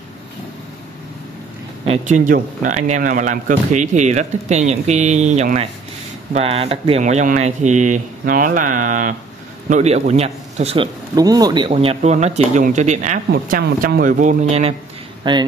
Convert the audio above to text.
Này, chuyên dùng. Đó, anh em nào mà làm cơ khí thì rất thích những cái dòng này. Và đặc điểm của dòng này thì nó là nội địa của Nhật, thực sự đúng nội địa của Nhật luôn, nó chỉ dùng cho điện áp 100 110V thôi nha anh em. Đây.